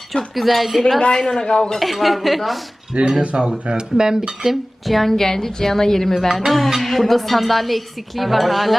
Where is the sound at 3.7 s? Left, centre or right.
Right.